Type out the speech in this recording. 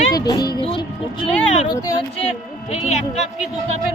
বেরিয়ে গেছি, প্রচণ্ড রোদ, হচ্ছে এই এক কাপ কি দু কাপের।